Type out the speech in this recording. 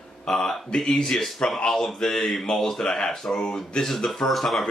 The easiest from all of the molds that I have. So this is the first time I've